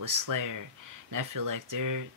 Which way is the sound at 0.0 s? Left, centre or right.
Right.